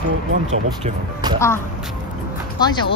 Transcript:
ワンちゃん OK なんだって。あ、ワンちゃん。